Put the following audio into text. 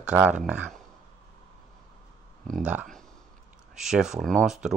Carnea. Da. Șeful nostru.